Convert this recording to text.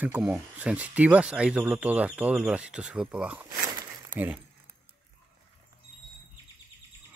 Como sensitivas, ahí dobló todo el bracito se fue para abajo. Miren.